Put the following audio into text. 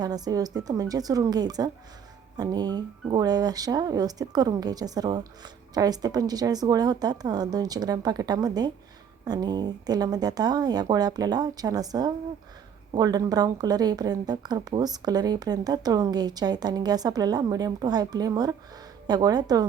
छान असं व्यवस्थित म्हणजे चुरून घ्यायचं आणि गोळ्या अशा व्यवस्थित करून घ्यायच्या सर्व. 40 ते 45 गोळ्या होतात 200 ग्रॅम पाकिटामध्ये. आणि तेलामध्ये आता या गोळ्या आपल्याला छान असं golden brown colour येईपर्यंत, खरपूस कलर येईपर्यंत तळून घ्यायच्या आहेत. आणि गॅस आपल्याला मिडियम टू हाय फ्लेमवर या गोळ्या तळून.